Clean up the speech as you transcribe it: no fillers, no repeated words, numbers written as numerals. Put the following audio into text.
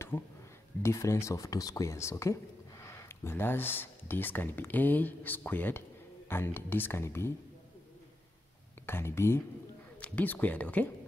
To difference of two squares, okay? Whereas this can be a squared and this can be b squared, okay?